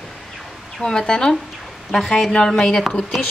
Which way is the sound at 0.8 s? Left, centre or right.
Centre.